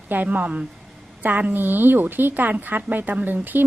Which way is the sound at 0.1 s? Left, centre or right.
Right.